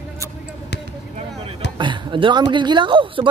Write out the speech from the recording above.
Andun na kami magilgilan ko. Sa